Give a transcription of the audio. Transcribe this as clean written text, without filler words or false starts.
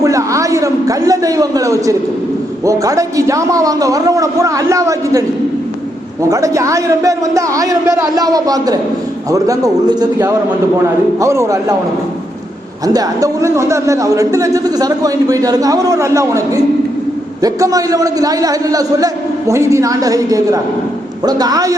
1000 கள்ள தெய்வங்களை வச்சிருக்கு. உன் கடைக்கு ஜாமா வாங்க வர்றவனை பூரா அல்லாவாக்கிட்ட நீ. உன் கடைக்கு 1000 பேர் வந்தா 1000 பேர் அல்லாவா பார்க்குற. அவர் தாங்க 1 லட்சத்துக்கு வியாபாரம் பண்ணிட்டு போனாரு, அவர் ஒரு அல்லா உனக்கு. அந்த அந்த ஊர்ல இருந்து வந்தார், அவர் 2 லட்சத்துக்கு சரக்கு வாங்கிட்டு போயிட்டாருங்க, அவர் ஒரு அல்லா உனக்கு. வெக்கமா இல்லை உனக்கு லா இலாஹ இல்லல்லாஹ் சொல்ல? முஹிதீன் ஆண்டகை கேட்கிறார், உனக்கு 1000